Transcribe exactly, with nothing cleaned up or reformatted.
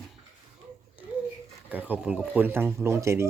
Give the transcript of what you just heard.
ก็ขอบคุณขอบคุณทั้งลุงใจดี.